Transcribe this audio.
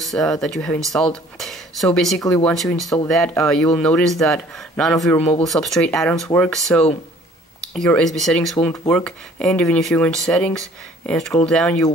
That you have installed. So basically, once you install that, you will notice that none of your MobileSubstrate add-ons work, so your SB settings won't work. And even if you go into settings and scroll down, you